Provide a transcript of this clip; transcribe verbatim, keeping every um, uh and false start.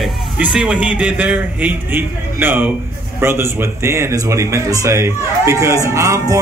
You see what he did there? He, he, no, Brothers Within is what he meant to say, because I'm part.